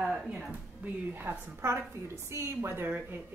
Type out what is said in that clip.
You know, we have some product for you to see, whether it